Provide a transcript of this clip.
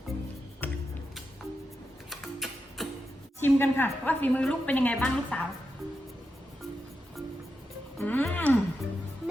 ชิมกันค่ะ ว่าฝีมือลูกเป็นยังไงบ้างลูกสาว